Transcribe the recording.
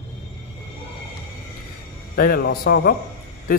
Đây là lò xo gốc.